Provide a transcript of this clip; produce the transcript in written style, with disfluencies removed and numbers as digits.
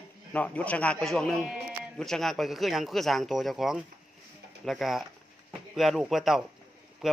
เนาะ หยุดชะงักไปช่วงหนึ่ง หยุดชะงักไปก็คือหยัง คือสร้างตัวเจ้าของ แล้วก็เพื่อลูกเพื่อเต้า